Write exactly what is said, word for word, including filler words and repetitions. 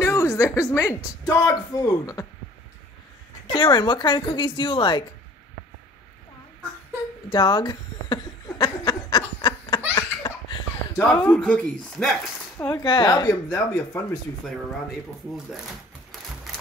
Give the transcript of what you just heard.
News, there's mint. Dog food. Kieran, what kind of cookies do you like? Dog. Dog food cookies. Next. Okay. That'll be a, that'll be a fun mystery flavor around April Fool's Day.